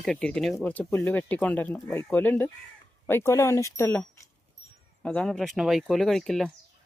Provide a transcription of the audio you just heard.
കെട്ടിയിരിക്കുന്നു. കുറച്ച് പുല്ല് വെട്ടിക്കൊണ്ടുവരണം. വൈക്കോലുണ്ട്, വൈക്കോൽ അവന് ഇഷ്ടമല്ല, അതാണ് പ്രശ്നം. വൈക്കോല് കഴിക്കില്ല.